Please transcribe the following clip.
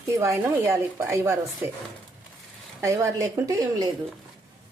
ఈ వాయినం ఇవ్వాలి అయ్యవారు వస్తే. అయ్యవారు లేకుంటే ఏం లేదు.